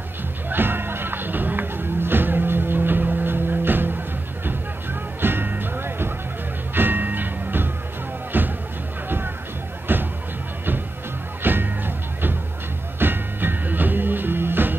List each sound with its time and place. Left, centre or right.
0.5 s music: right
5.2 s music: right
6.7 s music: right
9.9 s music: right
11.4 s music: right